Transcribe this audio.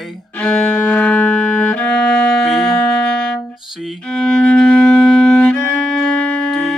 B, C, D.